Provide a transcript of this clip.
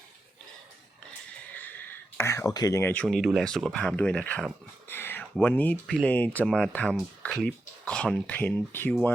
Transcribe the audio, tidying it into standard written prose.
อ่ะโอเค ยังไงช่วงนี้ดูแลสุขภาพด้วยนะครับ วันนี้พี่เลจะมาทำคลิปคอนเทนต์ที่ว่า